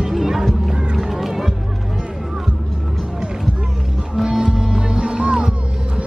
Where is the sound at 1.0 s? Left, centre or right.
Centre.